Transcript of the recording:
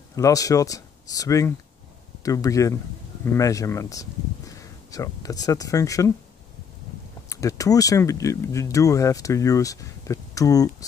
Last shot, swing to begin measurement. So that's that function. The TruSwing, but you do have to use the true